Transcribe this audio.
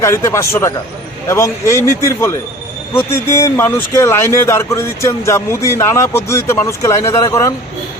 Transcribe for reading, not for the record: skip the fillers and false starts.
গাড়িতে 500 টাকা। এবং এই নীতির ফলে প্রতিদিন মানুষকে লাইনে দাঁড় করে দিচ্ছেন, যা মোদি নানা পদ্ধতিতে মানুষকে লাইনে দাঁড়া করান।